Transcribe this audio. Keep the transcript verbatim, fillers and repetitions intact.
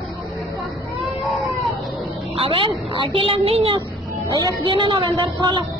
A ver, aquí las niñas, ellas vienen a vender solas.